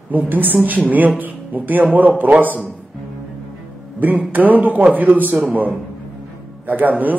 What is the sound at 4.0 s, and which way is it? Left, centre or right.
Speech, right.